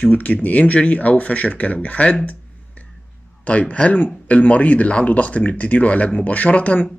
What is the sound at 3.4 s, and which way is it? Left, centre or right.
Speech, left.